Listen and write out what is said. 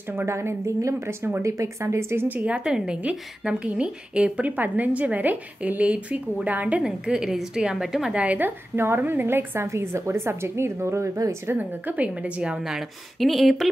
കൊണ്ടോ അങ്ങനെ എന്തെങ്കിലും പ്രശ്നം കൊണ്ട് ഇപ്പോൾ എക്സാം രജിസ്ട്രേഷൻ ചെയ്യാത്തുണ്ടെങ്കിൽ നമുക്കിനി ഏപ്രിൽ 15 വരെ ലേറ്റ് ഫീ കൂടാണ്ട് നിങ്ങൾക്ക് രജിസ്റ്റർ ചെയ്യാൻ പറ്റും. അതായത് നോർമൽ നിങ്ങൾ എക്സാം ഫീസ് ഒരു സബ്ജക്റ്റിന് 200 രൂപ വെച്ചിട്ട് നിങ്ങൾക്ക് പേയ്മെൻറ്റ് ചെയ്യാവുന്നതാണ്. ഇനി ഏപ്രിൽ